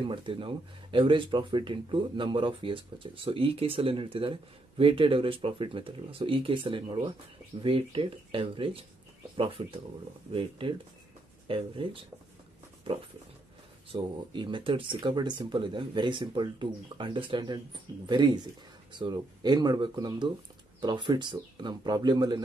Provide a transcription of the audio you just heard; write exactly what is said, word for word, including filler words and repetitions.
ಮಾಡ್ತೀವಿ ನಾವು? Average profit into number of years purchase. So ಈ ಕೇಸಲ್ಲಿ ಏನು ಹೇಳ್ತಿದ್ದಾರೆ? Weighted average profit method ಅಲ್ಲ. ಸೊ ಈ ಕೇಸಲ್ಲಿ ಏನು ಮಾಡುವ? Weighted average profit ತಗೊಬಿಡುವ, weighted average profit. So ಈ ಮೆಥಡ್ ಸಿಕ್ಕಾಪಟ್ಟೆ ಸಿಂಪಲ್ ಇದೆ, very simple to understand and very easy. So ಏನು ಮಾಡಬೇಕು? ನಮ್ಮದು ಪ್ರಾಫಿಟ್ಸು ನಮ್ಮ ಪ್ರಾಬ್ಲಮಲ್ಲಿ.